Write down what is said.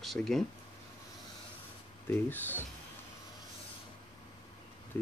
Again, this.